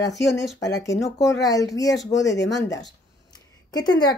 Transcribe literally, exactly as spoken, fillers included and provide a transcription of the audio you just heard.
Para que no corra el riesgo de demandas. ¿Qué tendrá?